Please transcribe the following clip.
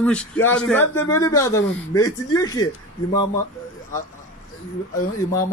Yani işte ben de böyle bir adamım. Mehdi diyor ki İmam.